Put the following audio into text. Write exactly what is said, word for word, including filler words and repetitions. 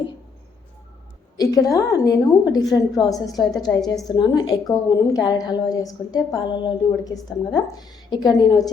ఇక్కడ నేను డిఫరెంట్ ప్రాసెస్లో అయితే ట్రై చేస్తున్నాను. ఎక్కువగా మనం క్యారెట్ హల్వా చేసుకుంటే పాలలోనే ఉడికిస్తాం కదా. ఇక్కడ నేను వచ్చి.